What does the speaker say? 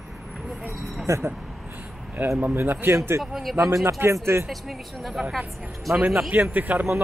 Nie będzie czasu. Mamy napięty, Wyjątkowo nie będzie czasu. Jesteśmy, Misiu, na wakacjach. Mamy napięty harmonogram.